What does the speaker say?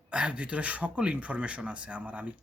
ভিতরে সকল ইনফরমেশন আছে আমার, আমি।